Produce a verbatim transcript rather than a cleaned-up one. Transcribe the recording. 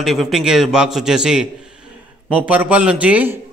Fifteen KG box వచ్చేసి ముప్పై రూపాయల నుంచి.